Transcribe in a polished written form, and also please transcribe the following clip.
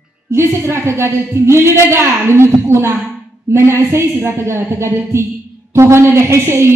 ንስድራ ተጋደልቲ ንልነጋ ልምትቁና መናእሰይ ስድራ ተጋደልቲ ተኾነ ለሐሸ እዩ።